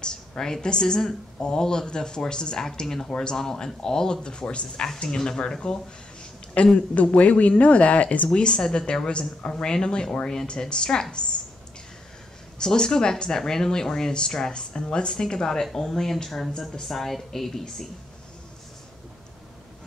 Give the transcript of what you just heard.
right? This isn't all of the forces acting in the horizontal and all of the forces acting in the vertical. And the way we know that is we said that there was a randomly oriented stress. So let's go back to that randomly oriented stress and let's think about it only in terms of the side ABC.